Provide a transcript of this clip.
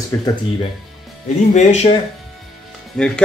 Aspettative. Ed invece nel